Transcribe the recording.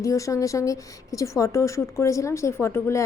ভিডিওর সঙ্গে সঙ্গে কিছু ফটো শ্যুট করেছিলাম, সেই ফটোগুলো।